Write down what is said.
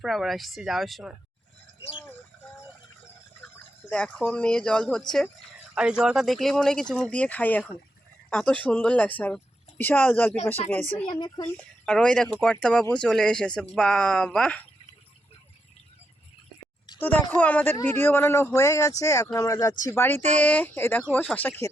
আবার আসছি যাওয়ার সময়। দেখো মেয়ে জল ধরছে, আর এই জলটা দেখলেই মনে হয় কি চুমুক দিয়ে খাই এখন, এত সুন্দর লাগছে। আর বিশাল জল পিপাসা পেয়েছে। আর ওই দেখো কর্তাবাবু চলে এসেছে, বাবা। তো দেখো আমাদের ভিডিও বানানো হয়ে গেছে, এখন আমরা যাচ্ছি বাড়িতে। এই দেখো শশা খেতে।